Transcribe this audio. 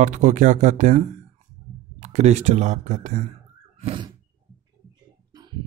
को क्या कहते हैं? क्रिस्टलाभ कहते हैं।